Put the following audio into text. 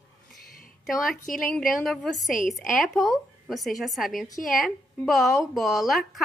Então, aqui lembrando a vocês, apple, vocês já sabem o que é, ball, bola,